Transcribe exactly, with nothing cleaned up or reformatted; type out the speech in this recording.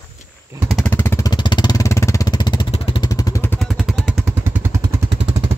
Right. You want to pass like that?